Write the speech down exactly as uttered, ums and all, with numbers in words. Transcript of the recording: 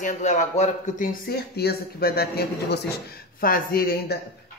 Fazendo ela agora, porque eu tenho certeza que vai dar tempo de vocês fazerem ainda.